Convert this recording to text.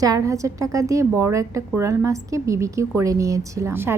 4000 টাকা দিয়ে বড় একটা কোরাল মাছকে বিবিকিউ করে নিয়েছিলাম।